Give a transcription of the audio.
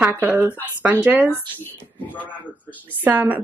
Pack of sponges, some